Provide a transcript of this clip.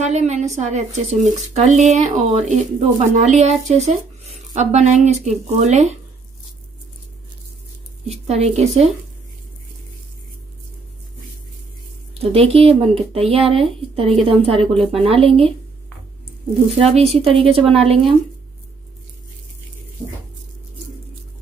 मसाले मैंने सारे अच्छे से मिक्स कर लिए हैं और डो बना लिया है अच्छे से। अब बनाएंगे इसके गोले इस तरीके से। तो देखिए ये बन के तैयार है। इस तरीके से हम सारे गोले बना लेंगे। दूसरा भी इसी तरीके से बना लेंगे हम।